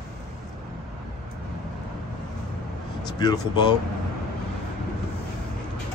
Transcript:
It's a beautiful boat.